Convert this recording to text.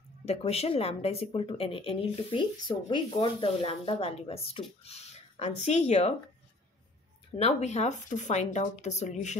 The question lambda is equal to n into p. So we got the lambda value as 2. And see here, now we have to find out the solution.